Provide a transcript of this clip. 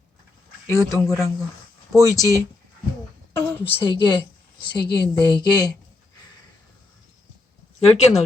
이거 동그란 거. 보이지? 세 개, 세 개, 네 개, 10개 넣어.